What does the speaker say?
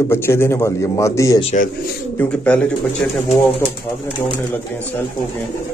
बच्चे देने वाली है, मादी है शायद, क्योंकि पहले जो बच्चे थे वो अब तो भागने दौड़ने लग गए, सेल्फ हो गए।